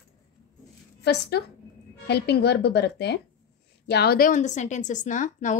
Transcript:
First helping verb ಬರುತ್ತೆ. ಯಾವುದೇ ಒಂದು ಸೆಂಟೆನ್ಸಸ್ನ ನಾವು.